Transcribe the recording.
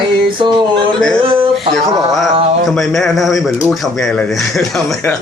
โซหรือเปล่า เดี๋ยวเขาบอกว่าทำไมแม่หน้าไม่เหมือนลูกทำไงอะไรเนี่ยทำไม